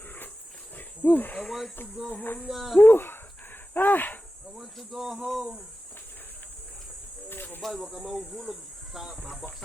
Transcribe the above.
I want to go home na. Woo. Ah! I want to go home. Eh, kabal, huwag ka mahuhulog sa babaksak.